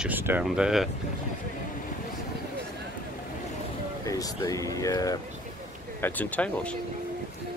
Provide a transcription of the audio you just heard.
Just down there is the Heads and Tails.